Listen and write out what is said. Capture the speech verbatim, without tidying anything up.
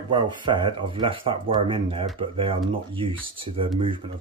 Well fed, I've left that worm in there, but they are not used to the movement of